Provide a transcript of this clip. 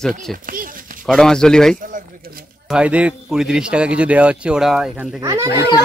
হচ্ছে কটা মাছ ধরলি ভাই? ভাইদের 20-30 টাকা কিছু দেওয়া হচ্ছে, ওরা এখান থেকে পুকুর থেকে।